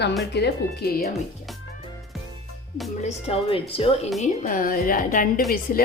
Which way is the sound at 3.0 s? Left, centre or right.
Left.